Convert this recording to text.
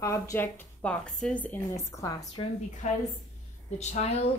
Object boxes in this classroom because the child